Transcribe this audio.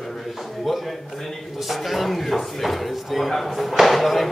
What the standard figure is the line.